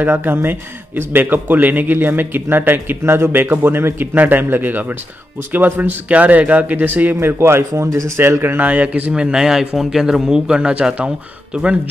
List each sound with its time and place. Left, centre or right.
0.0 s a man's voice: right
7.2 s speech: right
8.2 s speech: right
8.6 s a man's voice: right